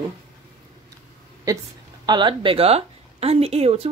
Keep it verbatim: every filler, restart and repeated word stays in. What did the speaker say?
It's a lot bigger, and the A O two.